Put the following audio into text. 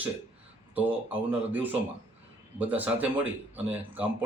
છે. તો આવનારા દિવસોમાં બધા સાથે મળી અને કામ પણ.